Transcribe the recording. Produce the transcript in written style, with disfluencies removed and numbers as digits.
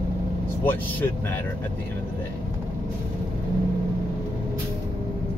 It's what should matter at the end of the day.